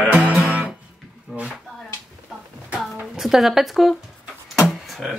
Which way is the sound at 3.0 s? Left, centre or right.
Centre.